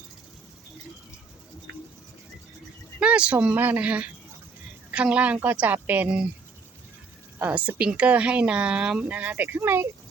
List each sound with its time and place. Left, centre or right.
3.0 s speech: centre
7.3 s speech: right